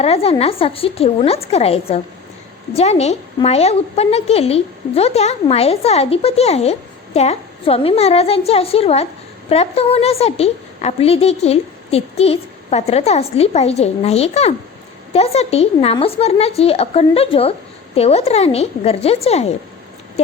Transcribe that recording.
महाराजांना साक्षी ठेवूनच करायचं. ज्याने माया उत्पन्न केली, जो त्या मायेचा अधिपती आहे, त्या स्वामी महाराजांचे आशीर्वाद प्राप्त होण्यासाठी आपली देखील तितकीच पात्रता असली पाहिजे, नाही का? त्यासाठी नामस्मरणाची अखंड ज्योत तेवत राहणे गरजेचे आहे.